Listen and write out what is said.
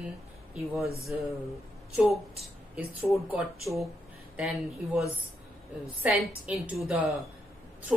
He was choked, his throat got choked. Then he was sent into the